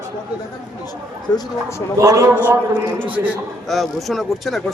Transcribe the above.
দলমত নির্বিশেষে। ঘোষণা করছেন একবার।